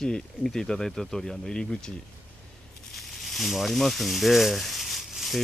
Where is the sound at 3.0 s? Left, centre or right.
Centre.